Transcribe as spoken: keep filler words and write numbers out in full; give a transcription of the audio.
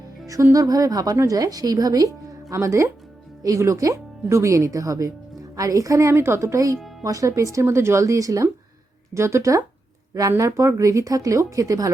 সুন্দরভাবে ভাপানো যায় সেইভাবেই আমাদের এইগুলোকে ডুবিয়ে নিতে হবে। আর এখানে আমি ততটাই মশলার পেস্টের মধ্যে জল দিয়েছিলাম যতটা রান্নার পর গ্রেভি থাকলেও খেতে ভালো।